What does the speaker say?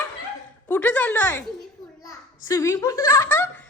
कुठे चाललोय? स्विमिंग पूलला.